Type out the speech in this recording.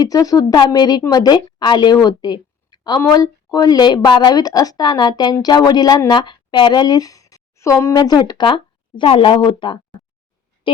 सुद्धा मेरिटमध्ये आले होते. अमोल कोल्हे 12वीत असताना त्यांच्या वडिलांना पॅरालिसिस सौम्य झटका झाला होता. ते.